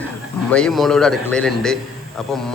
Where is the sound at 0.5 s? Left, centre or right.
Centre.